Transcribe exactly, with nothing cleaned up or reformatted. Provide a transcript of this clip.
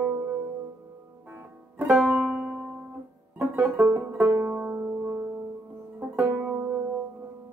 (no speech)